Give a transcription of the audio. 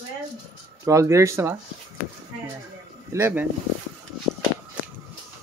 12. 12 years na ba? Yeah. 11.